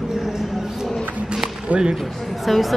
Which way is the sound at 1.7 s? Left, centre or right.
Right.